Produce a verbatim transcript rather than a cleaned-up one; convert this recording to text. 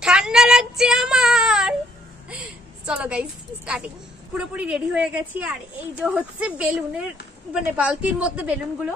ঠান্ডা লাগছে আমার। চলো গাইস, স্টার্টিং। পুরোপুরি রেডি হয়ে গেছি। আর এই যে হচ্ছে বেলুনের, মানে বালতির মধ্যে বেলুনগুলো।